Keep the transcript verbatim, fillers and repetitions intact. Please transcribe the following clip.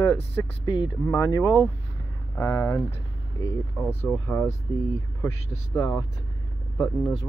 Six-speed manual, and it also has the push to start button as well.